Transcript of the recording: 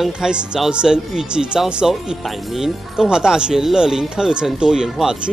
开始招生，预计招收100名。东华大学乐龄课程多元化。